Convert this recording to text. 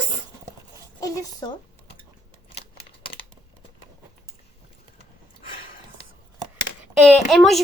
Elif Su. Emoji.